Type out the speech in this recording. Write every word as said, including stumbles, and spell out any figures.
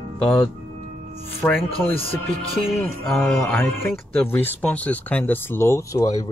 But frankly speaking, uh, I think the response is kinda slow, so I